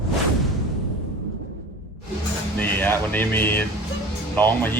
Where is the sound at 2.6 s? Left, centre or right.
Centre.